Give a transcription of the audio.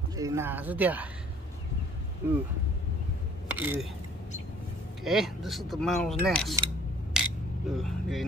Ntses nas xwb tiag. Okay, this is the mouse nest.